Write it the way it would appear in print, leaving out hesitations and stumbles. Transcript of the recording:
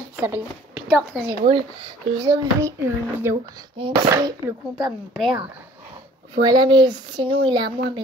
Qui s'appelle Peter Très cool. J'ai jamais fait une vidéo. Donc c'est le compte à mon père. Voilà, mais sinon il est à moi. Mais